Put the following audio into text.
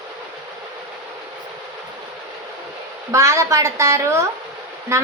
బాధపడతారు.